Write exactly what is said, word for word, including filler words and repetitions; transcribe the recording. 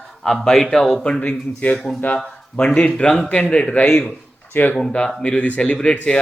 ఆ బయట open drinking చేయకుండా, బండి drunk and drive చేయకుండా మీరు ఇది సెలబ్రేట్ చేయాలి.